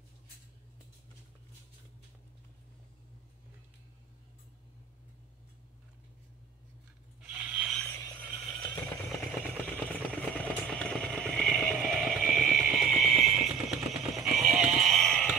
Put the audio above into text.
(no speech)